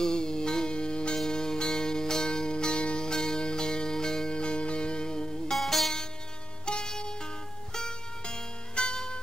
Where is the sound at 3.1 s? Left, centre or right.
Centre.